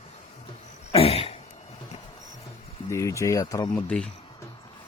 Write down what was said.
देवीच्या यात्रामध्ये.